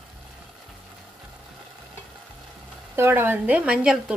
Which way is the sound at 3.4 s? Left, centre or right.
Right.